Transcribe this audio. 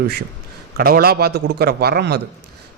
விஷயம். கடவுளாக பார்த்து கொடுக்குற வரம் அது.